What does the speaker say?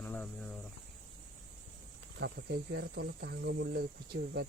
நல்லா மீன் வரும். கப்ப கைக்கு வேற தொல்லை தாங்க முடியல. குச்சி.